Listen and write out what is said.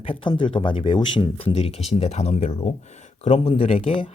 패턴들도 많이 외우신 분들이 계신데 단원별로 그런 분들에게.